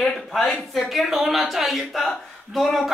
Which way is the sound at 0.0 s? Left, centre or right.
Centre.